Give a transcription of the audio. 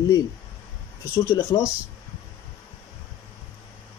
الليل في سورة الإخلاص.